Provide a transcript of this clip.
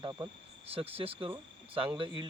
आपण सक्सेस करू, चांगलं यील्ड.